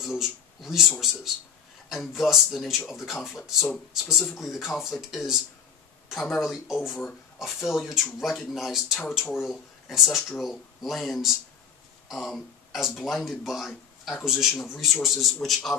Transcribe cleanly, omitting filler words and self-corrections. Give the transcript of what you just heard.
Those resources, and thus the nature of the conflict. So specifically, the conflict is primarily over a failure to recognize territorial ancestral lands as blinded by acquisition of resources, which